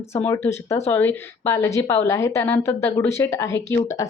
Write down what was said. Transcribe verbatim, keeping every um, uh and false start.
समोर ठेवू शकता. सॉरी, बालाजी पावलं आहे. त्यानंतर दगडूशेठ आहे क्यूट.